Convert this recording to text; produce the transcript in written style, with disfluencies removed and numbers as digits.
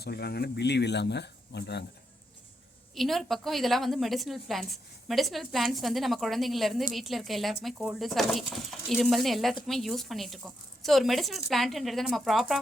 சொல்கிறாங்கன்னு பிலீவ் இல்லாமல் பண்ணுறாங்க. இன்னொரு பக்கம் இதெல்லாம் வந்து medicinal plants. Medicinal plants வந்து நம்ம குழந்தைங்கள்லேருந்து வீட்டில் இருக்க எல்லாருக்குமே கோல்டு, சளி, இருமல்னு எல்லாத்துக்குமே யூஸ் பண்ணிகிட்ருக்கோம். ஸோ ஒரு மெடிசினல் பிளான்ட்ன்றதை நம்ம ப்ராப்பராக